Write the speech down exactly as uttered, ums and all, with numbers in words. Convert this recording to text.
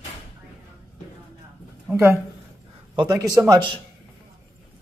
I honestly don't know. Okay. Well, thank you so much.